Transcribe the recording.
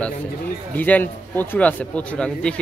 আছে, ডিজাইন প্রচুর আছে, প্রচুর। আমি দেখি।